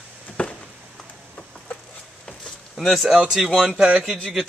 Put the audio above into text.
In this LT1 package, you get